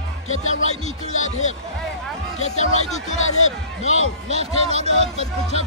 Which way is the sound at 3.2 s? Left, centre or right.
Left.